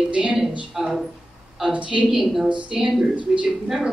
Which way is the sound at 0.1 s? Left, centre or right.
Right.